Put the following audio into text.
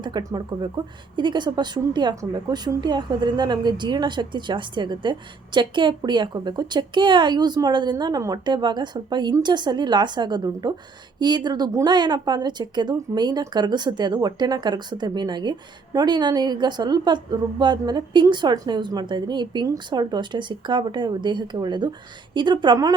Cut ಮಾಡ್ಕೋಬೇಕು. ಇದಕ್ಕೆ ಸ್ವಲ್ಪ ಶುಂಠಿ ಹಾಕ್ಕೊಬೇಕು. ಶುಂಠಿ ಹಾಕೋದ್ರಿಂದ ನಮಗೆ ಜೀರ್ಣಶಕ್ತಿ ಜಾಸ್ತಿ ಆಗುತ್ತೆ. ಚಕ್ಕೆ ಪುಡಿ ಹಾಕ್ಕೋಬೇಕು. ಚಕ್ಕೆ ಯೂಸ್ ಮಾಡೋದ್ರಿಂದ ನಮ್ಮ ಹೊಟ್ಟೆ ಭಾಗ ಸ್ವಲ್ಪ ಇಂಚಸ್ಸಲ್ಲಿ ಲಾಸ್ ಆಗೋದುಂಟು. ಇದ್ರದ್ದು ಗುಣ ಏನಪ್ಪ ಅಂದರೆ ಚಕ್ಕೆದು ಮೇಯ್ನಾಗಿ ಕರಗಿಸುತ್ತೆ, ಅದು ಹೊಟ್ಟೆನ ಕರಗಿಸುತ್ತೆ ಮೇಯ್ನಾಗಿ. ನೋಡಿ, ನಾನು ಈಗ ಸ್ವಲ್ಪ ರುಬ್ಬಾದ್ಮೇಲೆ ಪಿಂಕ್ ಸಾಲ್ಟನ್ನ ಯೂಸ್ ಮಾಡ್ತಾಯಿದ್ದೀನಿ. ಈ ಪಿಂಕ್ ಸಾಲ್ಟು ಅಷ್ಟೇ ಸಿಕ್ಕಾಪಟ್ಟೆ ದೇಹಕ್ಕೆ ಒಳ್ಳೆಯದು. ಇದ್ರ ಪ್ರಮಾಣ.